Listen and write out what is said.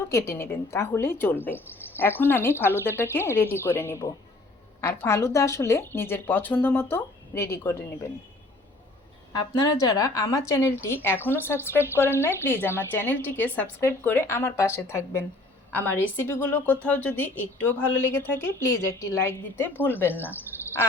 কেটে নেবেন, তাহলেই চলবে। এখন আমি ফালুদাটাকে রেডি করে নেব। আর ফালুদা আসলে নিজের পছন্দ মতো রেডি করে নেবেন। আপনারা যারা আমার চ্যানেলটি এখনও সাবস্ক্রাইব করেন নাই, প্লিজ আমার চ্যানেলটিকে সাবস্ক্রাইব করে আমার পাশে থাকবেন। আমার রেসিপিগুলো কোথাও যদি একটুও ভালো লেগে থাকে, প্লিজ একটি লাইক দিতে ভুলবেন না।